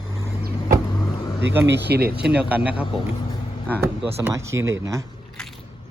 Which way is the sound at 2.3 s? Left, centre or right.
Centre.